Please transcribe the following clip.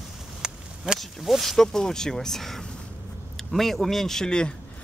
Значит, вот что получилось. Мы уменьшили.